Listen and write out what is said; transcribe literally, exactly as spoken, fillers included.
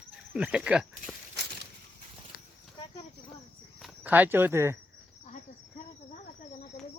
नाही का? काय करायचं बोलायचं? खायचे होते. आता खराचा झाला का? ना.